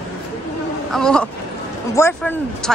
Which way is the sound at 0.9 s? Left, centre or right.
Centre.